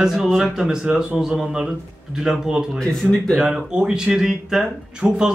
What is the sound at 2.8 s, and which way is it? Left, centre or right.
Speech, centre.